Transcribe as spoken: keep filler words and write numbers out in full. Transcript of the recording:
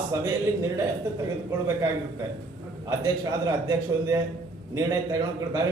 ಸಭೆಯಲ್ಲಿ ನಿರ್ಣಯ ಅಂತ ತೆಗೆದುಕೊಳ್ಬೇಕಾಗಿರುತ್ತೆ. ಅಧ್ಯಕ್ಷ ಆದ್ರೆ ಅಧ್ಯಕ್ಷ ಒಂದೇ ನಿರ್ಣಯ ತಗೊಳಕ್ ಬೇರೆ.